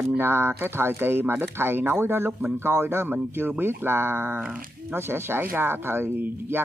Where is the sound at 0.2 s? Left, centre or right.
Right.